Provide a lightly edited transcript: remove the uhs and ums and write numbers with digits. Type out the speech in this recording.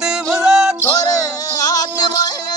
भुजा थोरे हाथ।